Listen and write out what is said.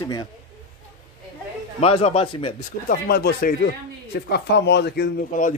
Mais um abastecimento. Desculpa estar filmando vocês, viu? Você ficar famosa aqui no meu canal de